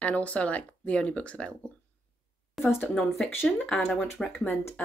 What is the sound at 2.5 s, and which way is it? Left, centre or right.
Speech, centre.